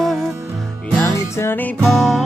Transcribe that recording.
อยากให้เธอได้พ